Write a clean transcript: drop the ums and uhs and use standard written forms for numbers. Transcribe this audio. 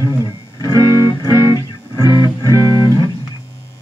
(no speech)